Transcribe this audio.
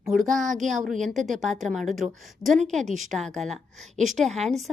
ಹುಡುಗ ಆಗಿ ಅವರು ಎಂಥದ್ದೇ ಪಾತ್ರ ಮಾಡಿದ್ರು ಜನಕ್ಕೆ ಅದು ಇಷ್ಟ ಆಗಲ್ಲ. ಎಷ್ಟೇ ಹ್ಯಾಂಡ್ಸಮ್.